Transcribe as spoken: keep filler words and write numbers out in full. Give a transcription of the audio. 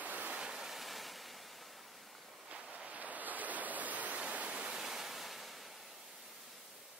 (no speech)